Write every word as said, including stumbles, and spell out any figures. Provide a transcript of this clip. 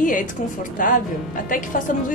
É desconfortável até que façamos o